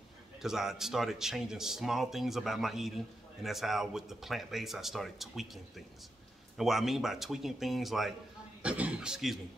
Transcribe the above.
Because I started changing small things about my eating, and that's how with the plant-based I started tweaking things. And what I mean by tweaking things, like, excuse me,